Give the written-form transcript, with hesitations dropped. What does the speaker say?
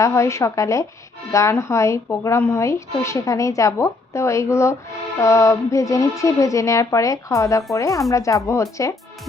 হয় সকালে, গান হয়, প্রোগ্রাম হয়, তো সেখানেই যাব। তো এগুলো ভেজে নিচ্ছি, ভেজে নেওয়ার পরে খাওয়া দাওয়া করে আমরা যাব হচ্ছে।